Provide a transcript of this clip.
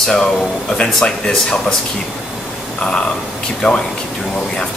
So events like this help us keep going and keep doing what we have to.